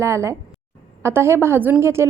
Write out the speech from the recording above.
आला आहे. आता हे भाजून घेतलेलं.